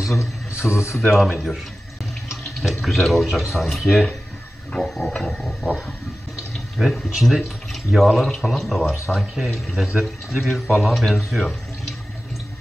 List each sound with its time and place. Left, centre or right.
0.2 s a man's voice: left
1.0 s speech: centre
2.6 s speech: centre
4.7 s a sound: centre
6.8 s speech: centre
7.2 s speech: centre
9.2 s speech: centre
9.5 s speech: centre